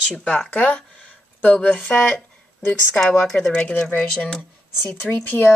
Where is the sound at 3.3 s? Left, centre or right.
Left.